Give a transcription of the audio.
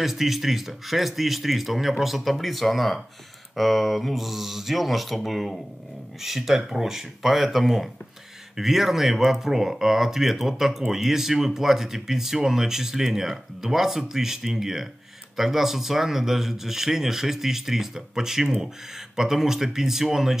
6300. 6300. У меня просто таблица, она ну, сделана, чтобы считать проще. Поэтому верный вопрос, ответ вот такой. Если вы платите пенсионное отчисление 20 тысяч тенге, тогда социальное отчисление 6300. Почему? Потому что пенсионное